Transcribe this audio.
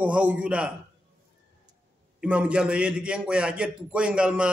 Ko hawjuɗaa. Imaamu Jallo yeetike en ko yaa ƴettu koyngal maa.